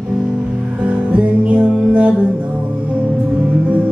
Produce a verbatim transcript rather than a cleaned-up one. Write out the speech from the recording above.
Then you'll never know.